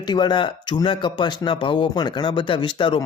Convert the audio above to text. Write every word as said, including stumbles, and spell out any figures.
વાળા જૂના કપાસના ભાવો પણ ઘણા બધા વિસ્તારોમાં.